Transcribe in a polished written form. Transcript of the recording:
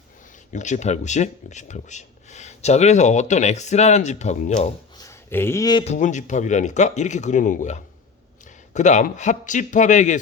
6, 7, 8, 9, 10, 6, 7, 8, 9, 10. 자, 그래서 어떤 X라는 집합은요, A의 부분 집합이라니까 이렇게 그려놓은 거야. 그 다음 합집합의